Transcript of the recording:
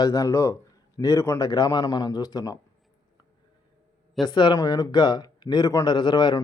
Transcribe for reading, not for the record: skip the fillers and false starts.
రాజధానిలో నీరుకొండ గ్రామాన్ని మనం చూస్తున్నాం. SRM వెనుగ్గా Neerukonda reservoir.